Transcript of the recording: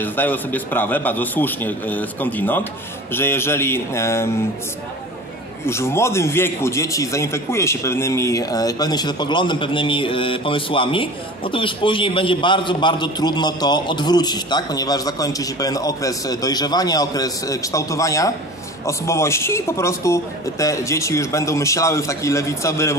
Zdają sobie sprawę, bardzo słusznie skądinąd, że jeżeli już w młodym wieku dzieci zainfekuje się pewnym światopoglądem, pewnymi pomysłami, no to już później będzie bardzo, bardzo trudno to odwrócić, tak? Ponieważ zakończy się pewien okres dojrzewania, okres kształtowania osobowości i po prostu te dzieci już będą myślały w taki lewicowy,